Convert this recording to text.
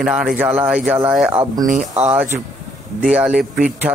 জ্বালায় জ্বালায় আপনি আজ দেয়ালে পিঠটা।